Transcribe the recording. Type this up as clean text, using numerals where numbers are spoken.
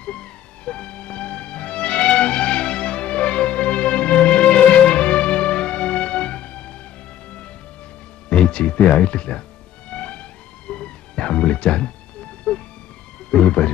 നീ ചീത്തയായിട്ടില്ല. ഞാൻ വിളിച്ചാൽ നീ വരും.